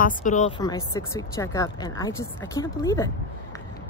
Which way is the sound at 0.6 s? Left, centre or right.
Centre.